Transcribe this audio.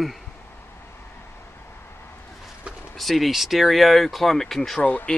CD stereo, climate control.